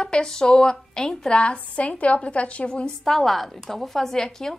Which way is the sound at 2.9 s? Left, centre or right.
Centre.